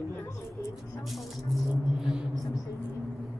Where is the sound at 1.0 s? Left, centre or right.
Centre.